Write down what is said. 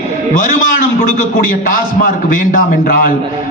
வருமானம் கொடுக்கக்கூடிய டாஸ்மார்க் வேண்டாம் என்றால்.